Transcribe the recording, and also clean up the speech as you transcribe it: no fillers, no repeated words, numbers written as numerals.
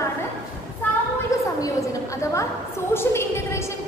സാമൂഹിക സംയോജനം അഥവാ സോഷ്യൽ ഇന്റഗ്രേഷൻ.